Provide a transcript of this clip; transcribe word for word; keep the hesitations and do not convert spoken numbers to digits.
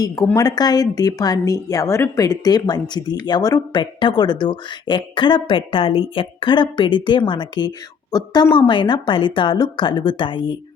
ఈ గుమ్మడికాయ దీపాన్ని ఎవరు పెడితే మంచిది, ఎవరు పెట్టకూడదు, ఎక్కడ పెట్టాలి, ఎక్కడ పెడితే మనకి ఉత్తమమైన ఫలితాలు కలుగుతాయి.